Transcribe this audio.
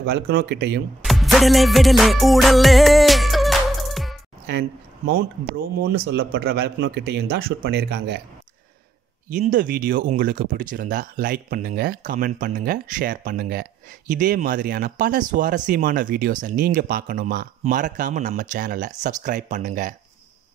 Volcano கிட்டையும் விடலே விடலே ஊடலே and mount ப்ரோமோன்னு சொல்லப்படுற volcano கிட்டையும் தான் ஷூட் பண்ணியிருக்காங்க. இந்த வீடியோ உங்களுக்கு பிடிச்சிருந்தா லைக் பண்ணுங்கள், கமெண்ட் பண்ணுங்கள், ஷேர் பண்ணுங்கள். இதே மாதிரியான பல சுவாரஸ்யமான வீடியோஸை நீங்கள் பார்க்கணுமா? மறக்காமல் நம்ம சேனலை சப்ஸ்கிரைப் பண்ணுங்கள்.